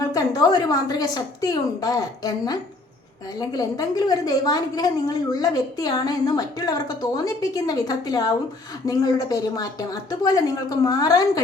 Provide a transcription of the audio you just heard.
നിങ്ങൾക്ക് എന്തോ ഒരു മാന്ത്രിക ശക്തിയുണ്ട് എന്ന്, അല്ലെങ്കിൽ എന്തെങ്കിലും ഒരു ദൈവാനുഗ്രഹം നിങ്ങളിലുള്ള വ്യക്തിയാണ് എന്ന് മറ്റുള്ളവർക്ക് തോന്നിപ്പിക്കുന്ന വിധത്തിലാവും നിങ്ങളുടെ പെരുമാറ്റം. അതുപോലെ നിങ്ങൾക്ക് മാറാൻ